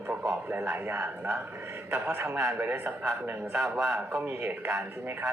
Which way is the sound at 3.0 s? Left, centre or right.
Right.